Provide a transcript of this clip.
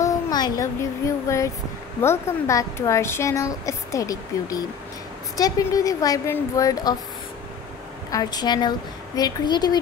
My lovely viewers, welcome back to our channel Aesthetic Beauty. Step into the vibrant world of our channel where creativity